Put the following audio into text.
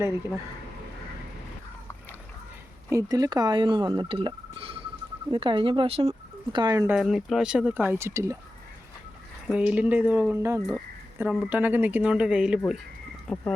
ഇരിക്കണം. ഇതിൽ കായൊന്നും വന്നിട്ടില്ല. ഇത് കഴിഞ്ഞ പ്രാവശ്യം കായുണ്ടായിരുന്നു, ഇപ്രാവശ്യം അത് കായ്ച്ചിട്ടില്ല. വെയിലിന്റെ ഇത് കൊണ്ടാ എന്തോ, റംബുട്ടാനൊക്കെ നിൽക്കുന്നതുകൊണ്ട് വെയിൽ പോയി. അപ്പോൾ.